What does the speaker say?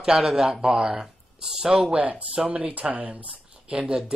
Out of that bar so wet so many times in the